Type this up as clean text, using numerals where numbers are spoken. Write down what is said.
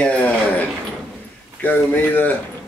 Go me the.